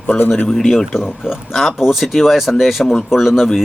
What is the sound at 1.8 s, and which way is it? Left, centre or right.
Speech, centre.